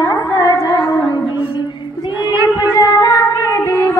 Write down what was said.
सजाऊंगी, दीप जला के।